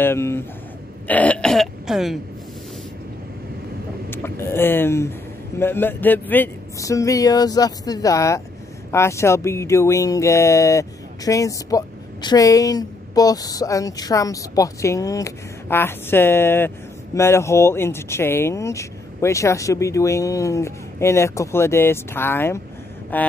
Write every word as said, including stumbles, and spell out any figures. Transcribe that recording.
Um, um, the vi some videos after that, I shall be doing uh, train spot, train, bus and tram spotting at uh, Meadowhall Interchange, which I shall be doing in a couple of days' time.